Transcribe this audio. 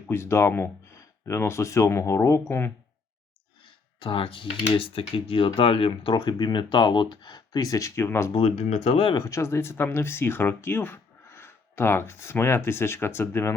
Якусь даму 97-го року. Так, є таке діло. Далі трохи біметал. От тисячки в нас були біметалеві, хоча, здається, там не всіх років. Так, моя тисячка — це 90.